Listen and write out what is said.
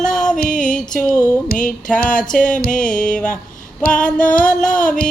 લાવી છું, મીઠા છે મેવા. પાન લાવી.